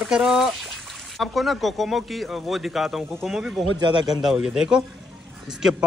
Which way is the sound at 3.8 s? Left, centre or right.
Centre.